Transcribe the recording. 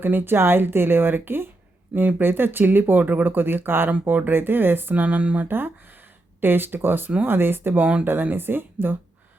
నుంచి ఆయిల్ తేలే వరకు నేను ఇప్పుడైతే చిల్లీ పౌడర్ కూడా కొద్దిగా కారం పౌడర్ అయితే వేస్తున్నాను అనమాట, టేస్ట్ కోసము. అది వేస్తే బాగుంటుంది అనేసి.